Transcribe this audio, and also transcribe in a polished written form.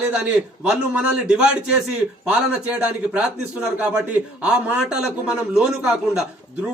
లేదని వాళ్ళు మనల్ని డివైడ్ చేసి పాలన చేయడానికి ప్రయత్నిస్తున్నారు. కాబట్టి ఆ మాటలకు మనం లోను కాకుండా.